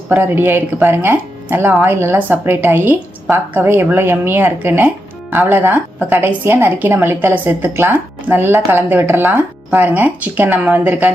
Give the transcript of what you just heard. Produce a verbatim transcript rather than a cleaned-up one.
சூப்பராக ரெடி ஆயிருக்கு பாருங்க. நல்லா ஆயில் எல்லாம் செப்பரேட் ஆகி பார்க்கவே எவ்வளோ எம்மியாக இருக்குன்னு. அவ்வளோதான். இப்போ கடைசியாக நறுக்கின மல்லித்தழை சேர்த்துக்கலாம். நல்லா கலந்து விட்டுறலாம். பாருங்க, சிக்கன் நம்ம வந்திருக்கா.